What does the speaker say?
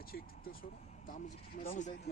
Çektikten sonra damızlık kümesinde.